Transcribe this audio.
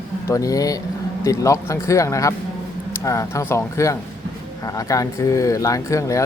ตัวนี้ติดล็อกทั้งเครื่องนะครับ ทั้งสองเครื่อง อาการคือล้างเครื่องแล้ว